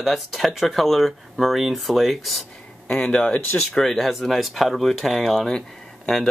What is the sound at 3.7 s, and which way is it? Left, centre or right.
Speech, centre.